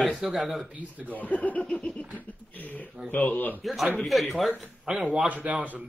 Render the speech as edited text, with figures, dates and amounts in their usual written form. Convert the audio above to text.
I still got another piece to go here. So, look. Your turn to pick, Clark. I'm gonna wash it down with some.